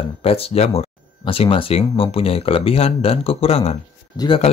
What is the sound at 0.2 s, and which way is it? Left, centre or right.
Speech, left.